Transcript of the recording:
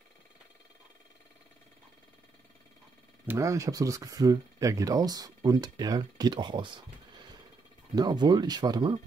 Ja, ich habe so das Gefühl, er geht aus und er geht auch aus. Na, obwohl, ich warte mal.